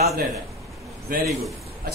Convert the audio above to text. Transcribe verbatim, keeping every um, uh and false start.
याद रह रहा है, वेरी गुड।